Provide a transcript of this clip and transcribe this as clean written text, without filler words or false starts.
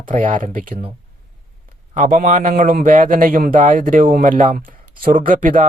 ആരംഭിക്കുന്നു. അപമാനങ്ങളും വേദനയും ദാരിദ്ര്യവുമെല്ലാം സ്വർഗപിതാ.